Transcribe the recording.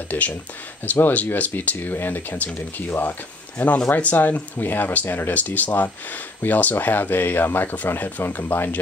Edition, as well as USB 2 and a Kensington key lock. And on the right side, we have a standard SD slot. We also have a microphone headphone combined jack.